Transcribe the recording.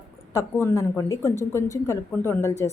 తక్కువ ఉందనుకోండి, కొంచెం కొంచెం కలుపుకుంటూ ఉండలు.